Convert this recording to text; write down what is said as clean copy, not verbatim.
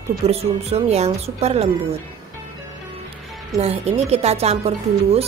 bubur sumsum yang super lembut. Nah, ini kita campur dulu.